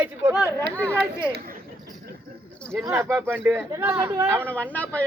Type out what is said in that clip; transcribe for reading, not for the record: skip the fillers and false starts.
போட்டு. ரெண்டு காசு. என்னப்பா பண்டு? என்ன பண்ணுவ? அவனை வண்ணாப்பா.